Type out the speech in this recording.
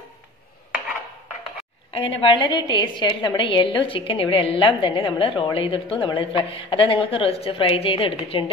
അങ്ങനെ വളരെ ടേസ്റ്റി ആയിട്ട് നമ്മുടെ യെല്ലോ ചിക്കൻ ഇവിടെ എല്ലാം തന്നെ നമ്മൾ റോൾ ചെയ്തെടുത്തു. നമ്മൾ അത് നിങ്ങൾക്ക് റോസ്റ്റ് ഫ്രൈ ചെയ്തെടുത്തിട്ടുണ്ട്.